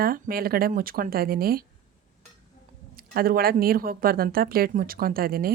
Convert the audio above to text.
ಮೇಲ್ಗಡೆ ಮುಚ್ಕೊತಾ ಇದ್ದೀನಿ. ಅದ್ರ ಒಳಗೆ ನೀರು ಹೋಗಬಾರ್ದಂತ ಪ್ಲೇಟ್ ಮುಚ್ಕೊತಾ ಇದ್ದೀನಿ.